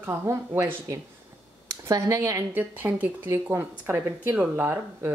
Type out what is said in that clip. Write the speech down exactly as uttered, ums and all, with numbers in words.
نلقاهم واجدين. فهنايا عندي الطحين كي قلت لكم تقريبا كيلو لارب.